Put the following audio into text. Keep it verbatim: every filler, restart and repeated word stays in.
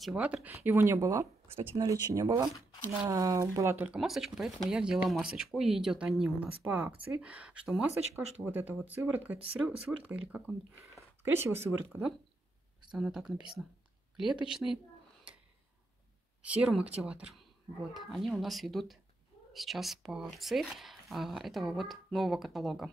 Активатор. Его не было, кстати, в наличии не было. Была только масочка, поэтому я взяла масочку. И идет они у нас по акции. Что масочка, что вот эта вот сыворотка. Это сыворотка или как он? Скорее всего, сыворотка, да? Просто она так написана. Клеточный серум-активатор. Вот, они у нас идут сейчас по акции а, этого вот нового каталога.